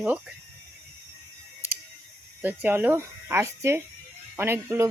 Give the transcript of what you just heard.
হোক, তো চলো, আসছে অনেকগুলো।